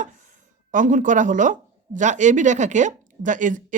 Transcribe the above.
অঙ্কন করা হলো, যা এবি রেখাকে, যা।